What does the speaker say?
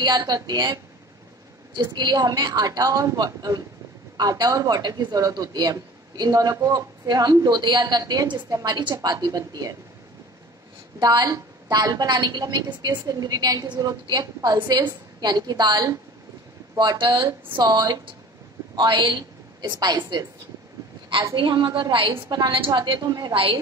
तैयार करते हैं, जिसके लिए हमें आटा और वाटर की ज़रूरत होती है। इन दोनों को फिर हम डो तैयार करते हैं जिससे हमारी चपाती बनती है। दाल बनाने के लिए हमें किस किस इंग्रेडिएंट की ज़रूरत होती है? पल्सेस यानी कि दाल, water, salt, oil, spices. ऐसे ही हम अगर राइस बनाना चाहते हैं तो हमें राइस।